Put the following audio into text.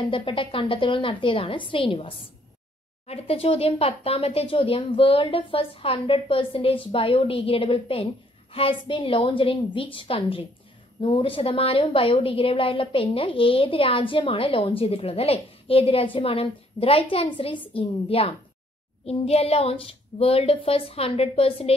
ബന്ധപ്പെട്ട കണ്ടെത്തലുകൾ നടത്തിയതാണ് ശ്രീനിവാസ്. അടുത്ത ചോദ്യം, 10-ാമത്തെ ചോദ്യം, World first 100% biodegradable pen has been launched in which country? 100% Biodegradable ആയിട്ടുള്ള പെന്ന് ഏത് രാജ്യമാണ് ലോഞ്ച് ചെയ്തിട്ടുള്ളത് അല്ലെ? ഏത് രാജ്യമാണ്? The right answer is India. India launched world first 100%